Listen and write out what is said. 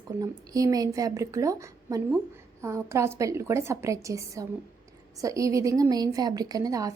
ఈ మెయిన్ ఫ్యాబ్రిక్లో మనము క్రాస్ బెల్ట్ కూడా సపరేట్ చేస్తాము. సో ఈ విధంగా మెయిన్ ఫ్యాబ్రిక్ అనేది హాఫ్.